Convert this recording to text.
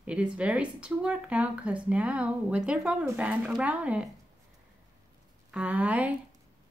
It is very easy to work now because now with the rubber band around it, I